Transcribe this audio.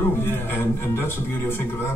Room. And that's the beauty, I think, of